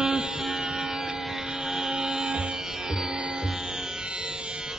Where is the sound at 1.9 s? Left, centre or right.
Right.